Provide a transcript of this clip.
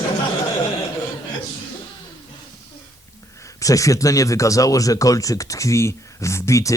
Prześwietlenie wykazało, że kolczyk tkwi wbity.